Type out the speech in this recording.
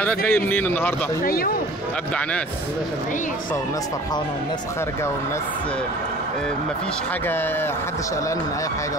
حضرتك جاي منين النهارده؟ أيوه. اجدع ناس. والناس فرحانة والناس خارجه والناس مفيش حاجة، حدش قلقان من اي حاجة.